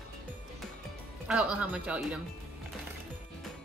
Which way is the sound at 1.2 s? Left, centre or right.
Centre.